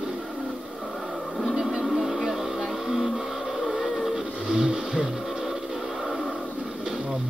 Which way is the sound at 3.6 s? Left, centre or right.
Centre.